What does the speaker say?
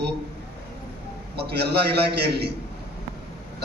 ಮತ್ತು ಎಲ್ಲ ಇಲಾಖೆಯಲ್ಲಿ.